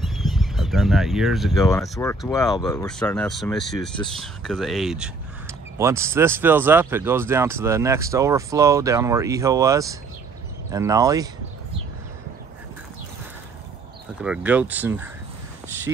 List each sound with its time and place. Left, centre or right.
0.0 s speech: centre
14.2 s speech: centre